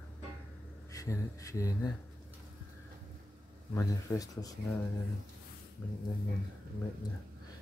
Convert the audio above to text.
Şeyine manifestosuna önemli.